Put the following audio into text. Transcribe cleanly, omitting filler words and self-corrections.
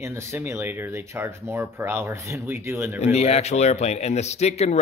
In the simulator, they charge more per hour than we do in the real actual airplane. And the stick and